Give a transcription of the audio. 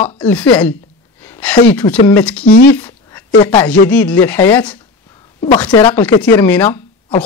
الفعل، حيث تم تكييف إيقاع جديد للحياة باختراق الكثير من.